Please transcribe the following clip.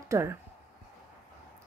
Doctor.